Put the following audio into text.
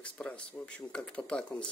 Экспресс. В общем, как-то так он.